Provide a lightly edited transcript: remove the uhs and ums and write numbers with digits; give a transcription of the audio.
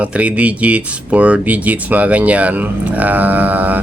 3 digits, 4 digits, mga ganyan.